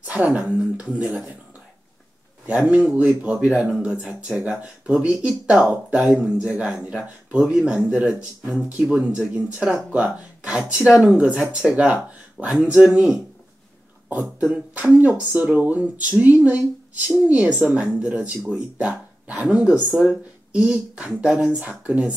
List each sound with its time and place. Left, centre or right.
0.0 s a sound: right
0.4 s speech: centre
2.5 s speech: centre
14.4 s speech: right
21.5 s speech: right